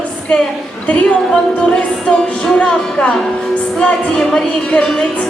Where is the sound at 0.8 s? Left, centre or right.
Left.